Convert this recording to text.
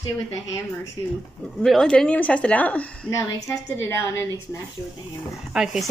It with a hammer too. Really? Didn't even test it out? No, they tested it out and then they smashed it with a hammer. Okay, so.